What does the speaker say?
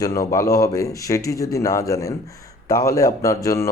জন্য ভালো হবে সেটি যদি না জানেন, তাহলে আপনার জন্য।